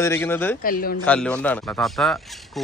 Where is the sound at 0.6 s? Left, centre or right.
Left.